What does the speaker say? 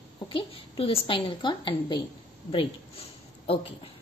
Okay, to the spinal cord and brain. Okay.